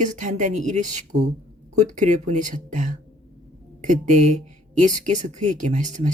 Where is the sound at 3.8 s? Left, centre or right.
Right.